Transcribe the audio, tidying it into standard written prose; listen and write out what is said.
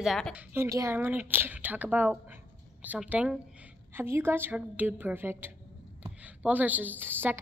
That. And yeah, I'm gonna talk about something. Have you guys heard of Dude Perfect? Well, this is the second.